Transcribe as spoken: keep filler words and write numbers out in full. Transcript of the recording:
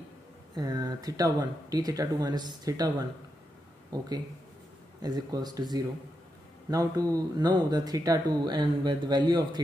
uh, theta one, t theta two minus theta one, okay, is equals to zero. Now to know the theta two and the value of theta.